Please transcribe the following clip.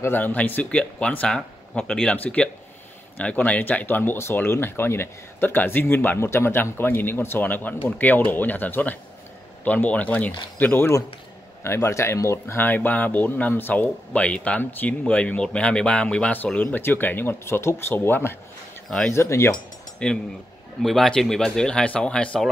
Các dàn âm thanh sự kiện, quán xá hoặc là đi làm sự kiện. Đấy, con này nó chạy toàn bộ sò lớn này, các bác nhìn này, tất cả zin nguyên bản 100%. Các bác nhìn những con sò này vẫn còn keo đổ nhà sản xuất này, toàn bộ này các bác nhìn tuyệt đối luôn. Đấy, và chạy 1 2 3 4 5 6 7 8 9 10 11 12 13, 13 sò lớn và chưa kể những con sò thúc, sò búa áp này. Đấy, rất là nhiều. Nên 13 trên 13 dưới là 26, 26.